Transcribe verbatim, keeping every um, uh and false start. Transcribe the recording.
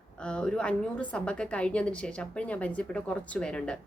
ഒരു അഞ്ഞൂറ് സബൊക്കെ കഴിഞ്ഞതിന് ശേഷം അപ്പോഴും ഞാൻ പരിചയപ്പെട്ട കുറച്ച് പേരുണ്ട്.